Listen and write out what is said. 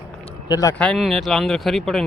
જેટલા ખાય ને એટલા અંદર ખરી પડે.